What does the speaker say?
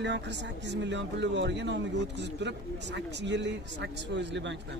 Million 48 million puli boriga nomiga o'tkazib turib, 8 yillik 8 foizli bankdan.